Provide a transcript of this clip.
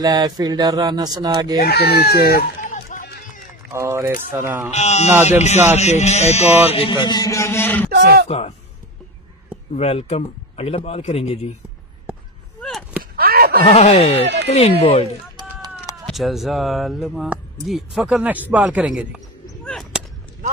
Fielder Rana सना गेंद के नीचे और इस तरह नाजिम शाह के एक और विकेट। सैफ खान welcome. अगला बॉल करेंगे जी। Clean bowled. जी फखर नेक्स्ट बॉल करेंगे जी।